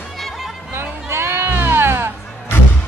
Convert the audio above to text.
Mangga!